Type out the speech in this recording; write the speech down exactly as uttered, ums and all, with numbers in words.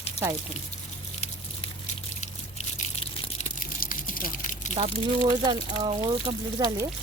साईडून. आता आपली ही ओळ झाली, ओळ कंप्लीट झाली.